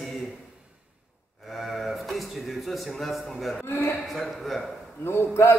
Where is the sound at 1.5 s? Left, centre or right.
Centre.